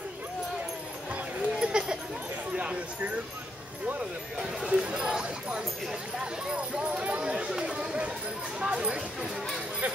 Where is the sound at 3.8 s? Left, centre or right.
Right.